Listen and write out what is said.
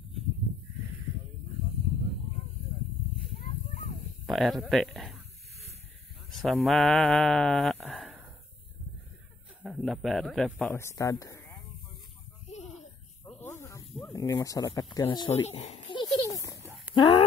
Pak RT sama ada Pak RT, Pak Ustad. Ini masyarakat Ganasoli.